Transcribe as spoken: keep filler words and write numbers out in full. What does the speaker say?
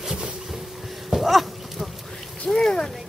Oh, Jiminy.